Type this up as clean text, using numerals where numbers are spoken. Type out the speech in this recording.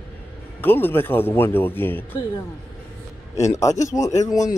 Go look back out the window again. Put it on. And I just want everyone